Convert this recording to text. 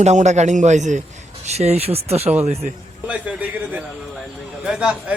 মোটা মোটা কাটিং বয়সে সেই সুস্থ সবল হয়েছে।